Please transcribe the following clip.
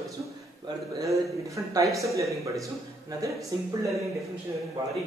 പഠിച്ചു, different types of levelling പഠിച്ചു. അതിനകത്ത് simple levelling, differential levelling വളരെ.